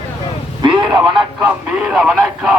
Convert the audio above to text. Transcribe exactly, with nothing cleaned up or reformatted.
வீர வணக்கம், வீர வணக்கம்.